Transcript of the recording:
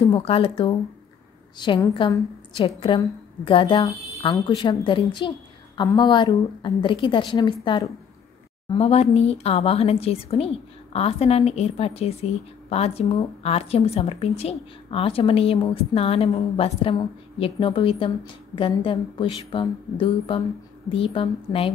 ముఖాలతో శంఖం, చక్రం, గద, అంకుశం ధరించి అమ్మవారు అందరికీ దర్శనమిస్తారు. అమ్మవారిని ఆవాహనం చేసుకుని ఆసనాన్ని ఏర్పాటు చేసి పాద్యము, ఆర్ఘ్యము సమర్పించి ఆచమనీయము, స్నానము, వస్త్రము, యజ్ఞోపవీతం, గంధం, పుష్పం, ధూపం, దీపం, నైవేద్యం.